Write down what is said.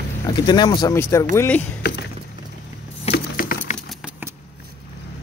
Aquí tenemos a Mr. Willy.